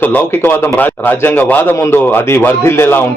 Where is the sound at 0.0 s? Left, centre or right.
Left.